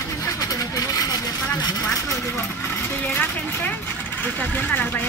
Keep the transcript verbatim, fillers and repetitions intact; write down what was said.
Gente, porque nos fuimos como diez para las cuatro. Digo, si llega gente, pues que atienda las.